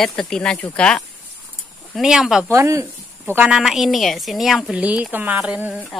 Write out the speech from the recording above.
Betina juga. Ini yang babon bukan anak ini guys, ini yang beli kemarin.